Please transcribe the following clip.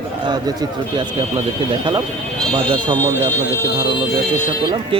যে চিত্রটি আজকে আপনাদেরকে দেখালাম, বাজার সম্বন্ধে আপনাদেরকে ধারণা দেওয়ার চেষ্টা করলাম। কে।